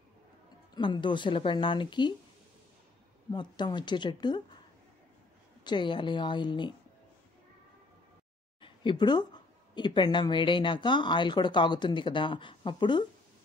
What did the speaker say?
మన దోశల పెన్నానికి మొత్తం వచ్చేటట్టు చేయాలి ఆయిల్ని. ఇప్పుడు ఈ పెండం వేడైనాక ఆయిల్ కూడా కాగుతుంది కదా, అప్పుడు.